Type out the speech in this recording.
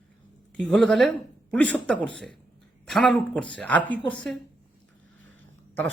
কি হলো তাহলে? পুলিশ হত্যা করছে, থানা লুট করছে, আর কি করছে? তারা?